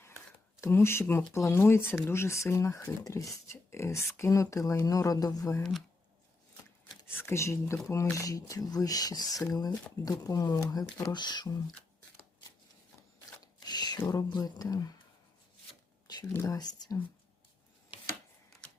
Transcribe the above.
Тому що планується дуже сильна хитрість скинути лайно родове. Скажіть, допоможіть, вищі сили допомоги, прошу. Що робити? Чи вдасться?